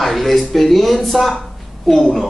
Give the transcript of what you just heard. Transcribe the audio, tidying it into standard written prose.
L'esperienza 1.